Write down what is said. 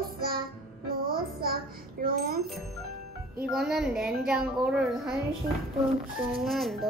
이거는 냉장고를 30분 동안.